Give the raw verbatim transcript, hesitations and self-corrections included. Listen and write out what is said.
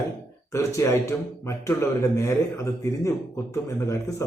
തീർച്ചയായിട്ടും മറ്റുള്ളവരുടെ നേരെ അത് തിരിഞ്ഞു കൊത്തും എന്ന കാര്യത്തിൽ.